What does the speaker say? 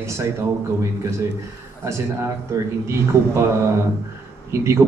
Excite ako gawin kasi as an actor, hindi ko pa.